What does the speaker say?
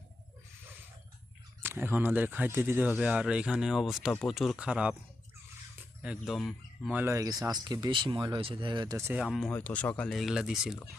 এখন ওদের খাইতে দিতে হবে। আর এখানে অবস্থা প্রচুর খারাপ, একদম ময়লা হয়ে গেছে। আজকে বেশি ময়লা হয়েছে দেখা যাচ্ছে। আম্মু হয়তো সকালে এগুলা দিছিল।